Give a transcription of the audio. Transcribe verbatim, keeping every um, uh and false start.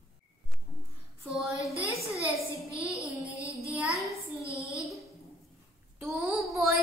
For this recipe, ingredients need two boiled.